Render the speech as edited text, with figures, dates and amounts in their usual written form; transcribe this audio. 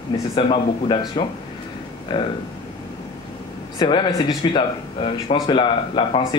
Nécessairement beaucoup d'actions. C'est vrai, mais c'est discutable. Je pense que la pensée